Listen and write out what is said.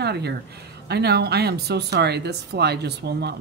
Out of here. I know, I am so sorry. This fly just will not